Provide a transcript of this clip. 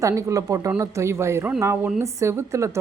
தண்ணிக்குள்ளே போட்டோன்னா தொய்வாயிரும். நான் ஒன்று செவுத்துல.